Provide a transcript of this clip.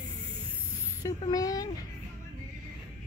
Superman.